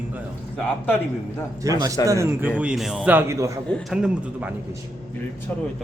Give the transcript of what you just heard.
인가요? 앞다리입니다. 제일 맛있다는 그 부위네요. 비싸기도 하고 찾는 분들도 많이 계시고. 1차로.